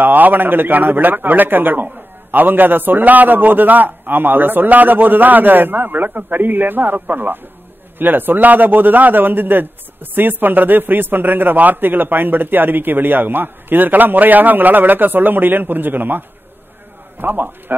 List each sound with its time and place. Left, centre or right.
0.0 s a man's voice: right